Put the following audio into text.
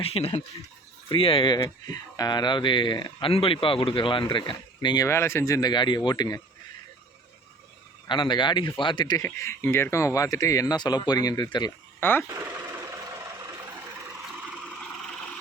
நான் ஃப்ரீயாக, அதாவது அன்பளிப்பாக கொடுக்கலான் இருக்கேன். நீங்கள் வேலை செஞ்சு இந்த காடியை ஓட்டுங்க. ஆனால் அந்த காடியை பார்த்துட்டு இங்கே இருக்கவங்க பார்த்துட்டு என்ன சொல்ல போகிறீங்கன்றது தெரில. ஆ.